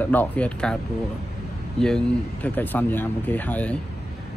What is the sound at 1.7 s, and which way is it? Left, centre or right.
Speech, centre.